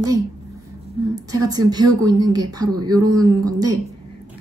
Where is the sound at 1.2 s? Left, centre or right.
Centre.